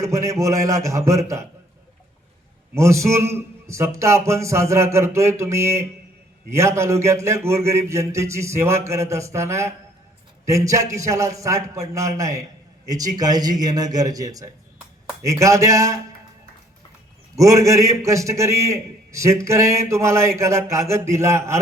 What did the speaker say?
पणे बोलायला घाबरतात. महसूल सप्ताह आपण साजरा करतोय, तुम्ही या तालुक्यातल्या गोरगरीब जनतेची सेवा करत असताना त्यांच्या खिशाला साठ पडणार नाही याची काळजी घेणं गरजेचं आहे. एखाद्या गोरगरीब कष्टकरी शेतकऱ्याने तुम्हाला एखादा कागद दिला.